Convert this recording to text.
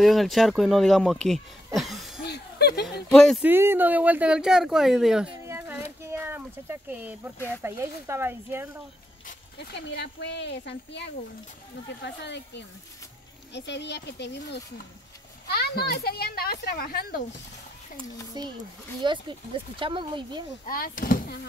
En el charco y no digamos aquí. Pues sí, no dio vuelta en el charco, ay Dios. Quería saber quién era la muchacha que, porque hasta ella se estaba diciendo. Es que mira pues, Santiago, lo que pasa de que ese día que te vimos... Ah, no, ese día andabas trabajando. Sí, y yo escuchamos muy bien. Ah, sí, ajá.